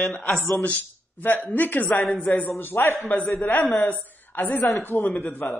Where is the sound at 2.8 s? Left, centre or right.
Left.